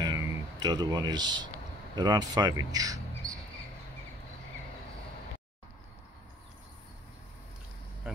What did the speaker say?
And the other one is around 5 inch. And